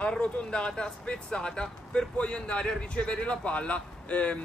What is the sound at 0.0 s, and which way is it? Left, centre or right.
A man's voice, centre.